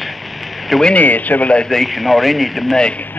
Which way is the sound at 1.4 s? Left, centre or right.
Left.